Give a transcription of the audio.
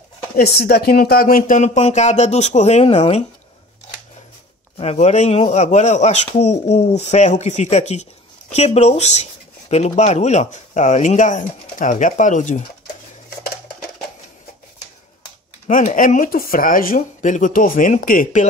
Esse daqui não tá aguentando pancada dos correios não, hein? Agora acho que o ferro que fica aqui quebrou-se pelo barulho, ó. Ah, já parou de... Mano, é muito frágil, pelo que eu tô vendo, porque pela